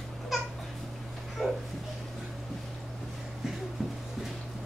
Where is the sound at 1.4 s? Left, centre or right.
Centre.